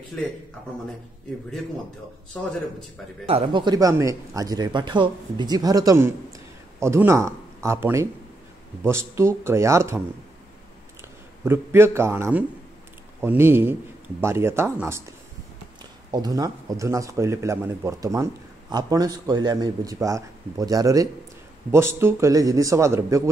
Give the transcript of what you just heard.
ଦେଖିଲେ ଆପଣମାନେ ଏ ଭିଡ଼ିଓକୁ ମଧ୍ୟ ସହଜରେ ବୁଝିପାରିବେ। ଆରମ୍ଭ କରିବା ଆମେ ଆଜିର ଏ ପାଠ ଡିଜି ଭାରତମ। ଅଧୁନା ଆପଣେ ବସ୍ତୁ କ୍ରୟାର୍ଥମ ରୂପ୍ୟକାଣାମ୍ ଅନିବାର୍ଯ୍ୟତା ନାସ୍ତି। ଅଧୁନା, ଅଧୁନା କହିଲେ ପିଲାମାନେ ବର୍ତ୍ତମାନ, ଆପଣ କହିଲେ ଆମେ ବୁଝିବା ବଜାରରେ, ବସ୍ତୁ କହିଲେ ଜିନିଷ ବା ଦ୍ରବ୍ୟକୁ।